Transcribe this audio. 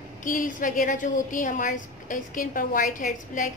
Keels वगैरह जो होती है हमारे स्किन पर, white heads, black.